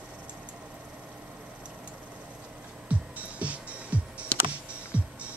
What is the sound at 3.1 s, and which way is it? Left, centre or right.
Music, right.